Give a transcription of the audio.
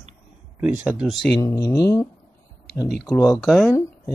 Duit 1 sen ini yang dikeluarkan.